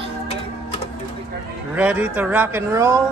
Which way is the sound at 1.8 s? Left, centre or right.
Centre.